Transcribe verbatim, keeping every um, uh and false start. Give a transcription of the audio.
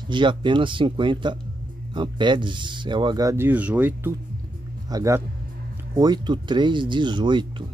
De apenas cinquenta amperes. É o H dezoito, H oito três dezoito.